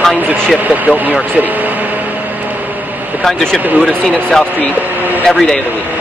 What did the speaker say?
Kinds of ship that built New York City. The kinds of ship that we would have seen at South Street every day of the week.